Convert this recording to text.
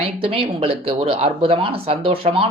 அனைத்துமே உங்களுக்கு ஒரு அற்புதமான சந்தோஷமான.